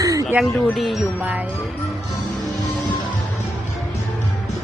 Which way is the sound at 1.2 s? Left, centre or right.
Centre.